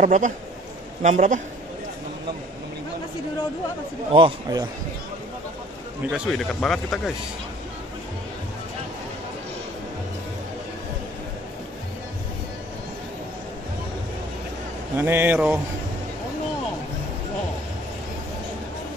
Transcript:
Berapa? 6 berapa? 66, 65. Masih di row 2, masih di. Oh, iya. Ini guys, wih, dekat banget kita guys. Nah, ini row.